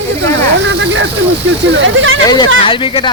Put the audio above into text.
এই যে fire brigade.